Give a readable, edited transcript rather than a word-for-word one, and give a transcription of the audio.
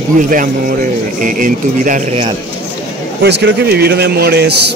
Vivir de amor en tu vida real? Pues creo que vivir de amor es